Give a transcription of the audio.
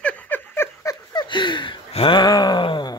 Ah.